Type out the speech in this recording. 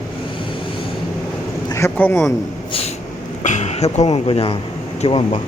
햅콩은 그냥 기본 뭐.